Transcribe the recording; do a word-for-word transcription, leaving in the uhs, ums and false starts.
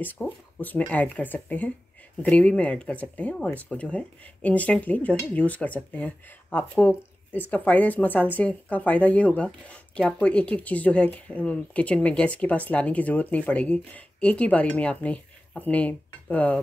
इसको उसमें ऐड कर सकते हैं, ग्रेवी में ऐड कर सकते हैं और इसको जो है इंस्टेंटली जो है यूज़ कर सकते हैं। आपको इसका फ़ायदा, इस मसाले से का फ़ायदा ये होगा कि आपको एक एक चीज़ जो है किचन में गैस के पास लाने की ज़रूरत नहीं पड़ेगी। एक ही बारी में आपने अपने।